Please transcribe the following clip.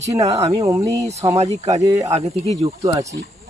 না, আমি অমনি সামাজিক কাজে আগে থেকেই যুক্ত আছি।